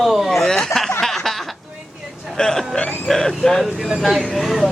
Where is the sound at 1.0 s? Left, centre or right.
Centre.